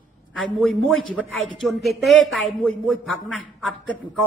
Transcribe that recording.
ហើយមួយមួយជីវិតឯកជនគេទេតែមួយមួយប្រឹងណាស់អត់គិតអង្គ។